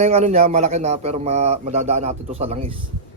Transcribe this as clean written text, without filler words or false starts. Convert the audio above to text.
Yung ano niya, malaki na pero madadaan natin to sa langis.